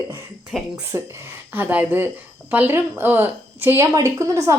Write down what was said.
Thanks. അതായത് പലരും ചെയ്യാൻ മടിക്കുന്നൊരു.